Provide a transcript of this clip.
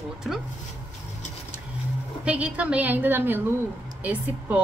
Outro. Peguei também ainda da Melu esse pó.